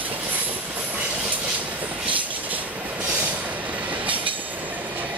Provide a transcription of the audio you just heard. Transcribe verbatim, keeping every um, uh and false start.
(no speech)